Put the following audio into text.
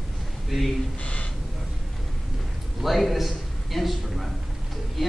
The latest instrument to